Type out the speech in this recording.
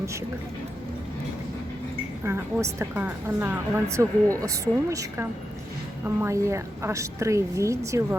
Ось така на ланцюгу сумочка, має аж три відділи.